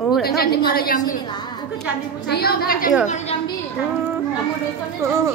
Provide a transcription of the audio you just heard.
Oh, bukan Candi Muaro Jambi. Bukan Candi Muaro Jambi. Iya, bukan Candi Muaro Jambi. Nama dusunnya.